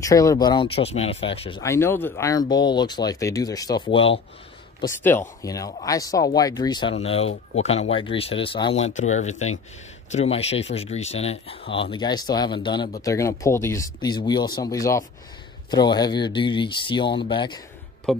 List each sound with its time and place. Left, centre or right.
0.0 s speech: centre
1.6 s speech: centre